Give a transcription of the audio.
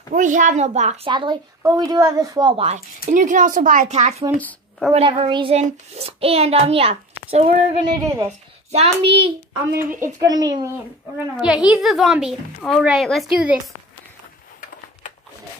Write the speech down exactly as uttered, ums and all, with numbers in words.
We have no box, sadly, but we do have this wall buy. And you can also buy attachments for whatever reason. And, um, yeah. So we're gonna do this. Zombie, I'm gonna be, it's gonna be me. We're gonna Yeah, he's the zombie. All right, let's do this.